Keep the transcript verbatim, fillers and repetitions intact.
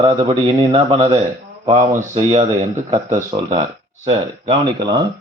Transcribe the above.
வராதபடி இனி என்ன பண்ணாத, பாவம் செய்யாத என்று கர்த்தர் சொல்றார். சரி, கவனிக்கலாம்.